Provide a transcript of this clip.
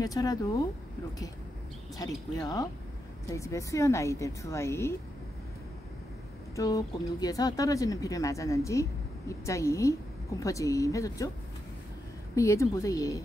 철화도 이렇게 잘 있고요. 저희 집에 수연 아이들 두 아이 조금 여기에서 떨어지는 비를 맞았는지 입장이 곰퍼짐해졌죠? 얘 좀 보세요. 얘.